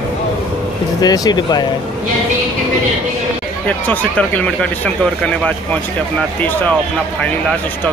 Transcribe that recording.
पीछे से एसी डिब्बा है। 170 किलोमीटर का डिस्टेंस कवर करने के बाद पहुंच के अपना तीसरा और अपना final last stop.